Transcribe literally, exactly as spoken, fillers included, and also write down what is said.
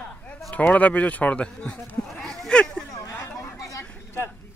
छोड़ दे बीजू, छोड़ दे।